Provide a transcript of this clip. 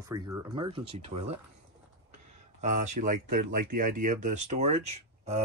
For your emergency toilet. She liked the idea of the storage.